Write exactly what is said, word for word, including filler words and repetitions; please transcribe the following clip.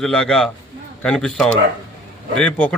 లాగా కనిపిస్తూ ఉంది. రేపు ఒకటో.